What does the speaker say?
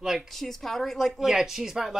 Like cheese powdery, like yeah, cheese powder.